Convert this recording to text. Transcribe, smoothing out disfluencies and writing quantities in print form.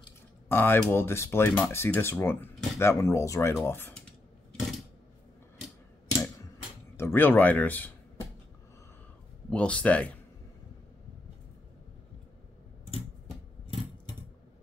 I will display my, see this one, that one rolls right off. Right. The RealRyders will stay.